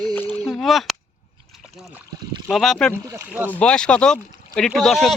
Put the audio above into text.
বাহ বাবা, আপনার বয়স কত? এটা একটু দর্শক।